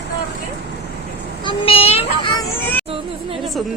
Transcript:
ഒരു.